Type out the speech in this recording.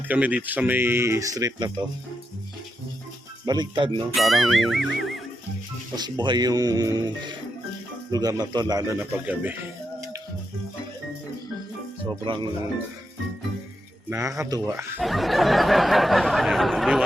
Kami dito sa may street na to. Baligtad, no? Parang mas buhay yung lugar na to, lalo na paggabi. Sobrang nakakatuwa. Ayan,